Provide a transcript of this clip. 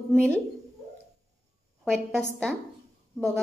মিল white pasta, বগা।